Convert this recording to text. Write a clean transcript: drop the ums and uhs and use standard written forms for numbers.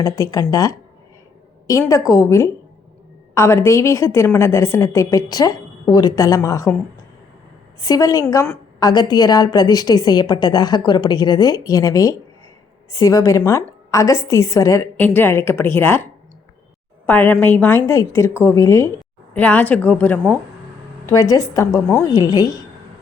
திருமணத்தை கண்டார். இந்த கோவில் அவர் தெய்வீக திருமண தரிசனத்தை பெற்ற ஒரு தலமாகும். சிவலிங்கம் அகத்தியரால் பிரதிஷ்டை செய்யப்பட்டதாக கூறப்படுகிறது. எனவே சிவபெருமான் அகஸ்தீஸ்வரர் என்று அழைக்கப்படுகிறார். பழமை வாய்ந்த இத்திருக்கோவிலில் ராஜகோபுரமோ துவஜஸ்தம்பமோ இல்லை.